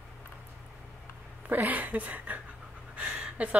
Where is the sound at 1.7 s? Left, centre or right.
Right.